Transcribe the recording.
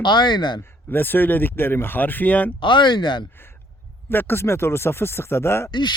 Aynen. Ve söylediklerimi harfiyen. Aynen. Ve kısmet olursa fıstıkta da.